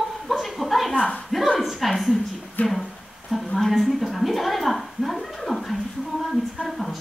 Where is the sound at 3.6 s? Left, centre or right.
Centre.